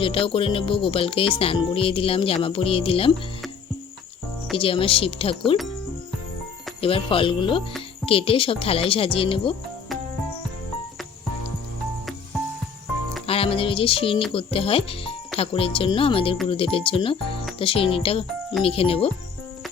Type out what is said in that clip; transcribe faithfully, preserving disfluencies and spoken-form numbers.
পুজোটাও করে নেব। গোপালকে স্নান করিয়ে দিলাম, জামা পরিয়ে দিলাম। এই যে আমার শিব ঠাকুর। এবার ফলগুলো কেটে সব থালায় সাজিয়ে নেব। আর আমাদের ওই যে শিরনি করতে হয় ঠাকুরের জন্য, আমাদের গুরুদেবের জন্য, তো শিরনিটা মেখে নেব।